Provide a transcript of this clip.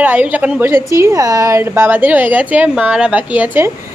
আয়ুষ এখন বসেছি, আর বাবাদের হয়ে গেছে, মারা বাকি আছে।